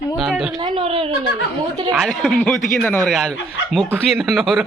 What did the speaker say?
దాంతో అదే మూతి కింద నోరు కాదు, ముక్కు కింద నోరు.